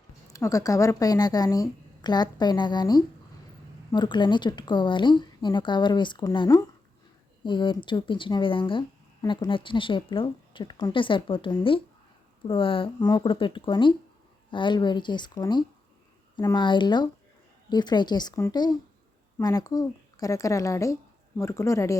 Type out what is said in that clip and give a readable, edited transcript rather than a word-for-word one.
ఒక కవర్ పైన కానీ క్లాత్ పైన కానీ మురుకులని చుట్టుకోవాలి. నేను కవర్ వేసుకున్నాను. ఇవి చూపించిన విధంగా మనకు నచ్చిన షేప్లో చుట్టుకుంటే సరిపోతుంది. ఇప్పుడు మూకుడు పెట్టుకొని ఆయిల్ వేడి చేసుకొని మనం ఆయిల్లో డీప్ ఫ్రై చేసుకుంటే మనకు కరకరలాడే మురుకులు రెడీ.